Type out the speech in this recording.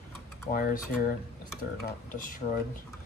Wires here, if they're not destroyed.